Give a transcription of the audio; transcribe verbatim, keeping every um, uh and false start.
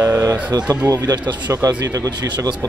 To było widać też przy okazji tego dzisiejszego spotkania.